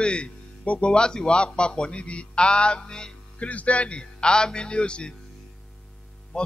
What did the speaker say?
Gbogbo wa sì wá papọ̀ níbi àmì Kírísítẹ́nì àmì ni ó ṣe.